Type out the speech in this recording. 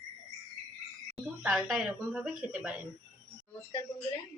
কিন্তু তালটা এরকমভাবে খেতে পারেন। নমস্কার বন্ধুরা।